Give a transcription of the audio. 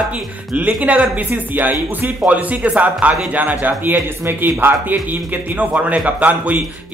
कि लेकिन अगर बीसीसीआई उसी पॉलिसी के साथ आगे जाना चाहती है जिसमें कि भारतीय टीम के तीनों फॉर्मेट के कप्तान कोई